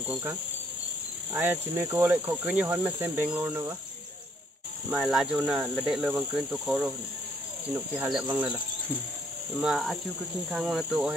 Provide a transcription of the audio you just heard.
Kongkang. Aya chine ko le kho kunyi hon ma sem Bangalore na ba. Ma lajo na lade le bang kun to khoro chinuk chi hale bang la. Ma achu ko king khang na to.